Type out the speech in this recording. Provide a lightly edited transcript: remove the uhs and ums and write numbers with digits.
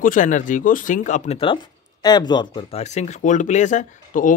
कुछ एनर्जी को सिंक अपनी तरफ एब्जॉर्ब करता है। Sink cold place है तो।